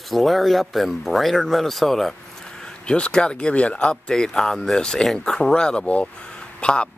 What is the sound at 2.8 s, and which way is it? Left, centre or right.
Speech, left.